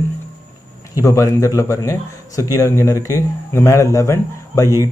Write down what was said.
இப்போ பாருங்கள், இந்த இடத்துல பாருங்கள். ஸோ கீழே இங்கே என்ன இருக்குது? இங்கே மேலே 11 by 8.